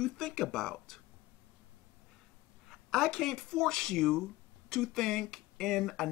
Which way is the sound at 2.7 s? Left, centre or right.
Centre.